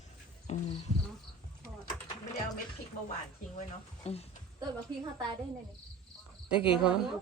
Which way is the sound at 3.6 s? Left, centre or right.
Left.